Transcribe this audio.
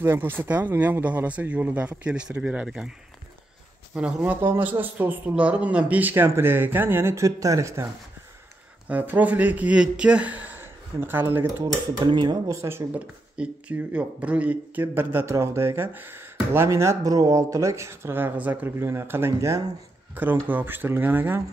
Ham ko'rsatamiz, uni ham xudo xohlasa yo'lida qilib kelishtirib berar ekan. Mana, hurmatli obunachilar, stol stullari bundan 5 komplekt ekan, ya'ni to'rttalikdan. Profil 2ga 2, endi qalinligi to'g'risi bilmayman, bo'lsa shu 1 2, yo'q, 1.2 1 atrofida ekan. Laminat 1.6lik, qirg'og'i закруглённый qilingan, кромка yopishtirilgan ekan.